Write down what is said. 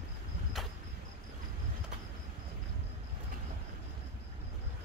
(no speech)